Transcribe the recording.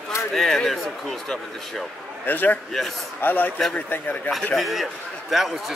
Man, there's some cool stuff at this show. Is there? Yes. I like everything at a gun show. That was just.